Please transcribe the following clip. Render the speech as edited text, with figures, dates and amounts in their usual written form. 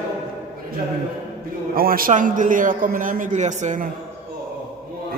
I want chandelier coming in my glass, you know.